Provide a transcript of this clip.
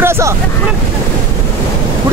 रहेछ।